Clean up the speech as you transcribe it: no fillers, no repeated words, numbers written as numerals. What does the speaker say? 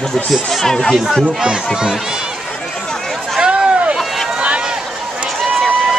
Number 6, R.J. Ford back to punt.